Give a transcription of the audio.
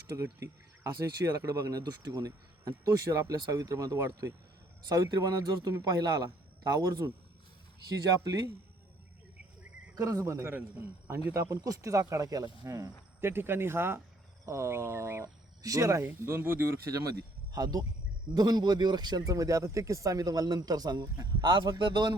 घडती असं हे शहराकडे बघण्याचा दृष्टिकोन आहे आणि तो शहर आपल्या सावित्रीबाणात वाढतोय. सावित्रीबाणात जर तुम्ही पाहिला आला तर आवर्जून ही जी आपली करंजबन आहे आणि जिथं आपण कुस्तीचा आखाडा केला त्या ठिकाणी हा शहर आहे. दोन बोधी वृक्षाच्या मध्ये. हा दोन बोधी वृक्षांच्या मध्ये. आता ते किस्सा आम्ही तुम्हाला नंतर सांगू, आज फक्त दोन.